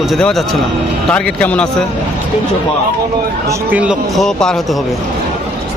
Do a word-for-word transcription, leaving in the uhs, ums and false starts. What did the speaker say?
বলছে, দেওয়া যাচ্ছে না। টার্গেট কেমন আছে? তিনশো পার। তিন লক্ষ পার হতে হবে।